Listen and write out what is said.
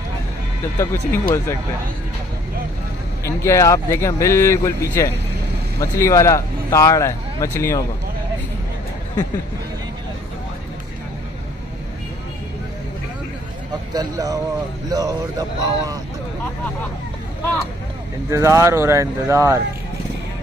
जब तक कुछ नहीं बोल सकते। इनके आप देखें बिल्कुल पीछे मछली वाला ताड़ है मछलियों को। इंतज़ार हो रहा है, इंतज़ार।